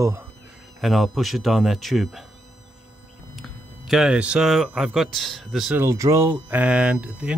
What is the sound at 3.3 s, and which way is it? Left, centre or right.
Speech, centre.